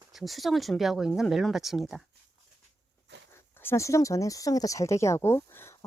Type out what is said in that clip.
지금 수정을 준비하고 있는 멜론밭입니다. 하지만 수정 전에 수정이 더 잘 되게 하고.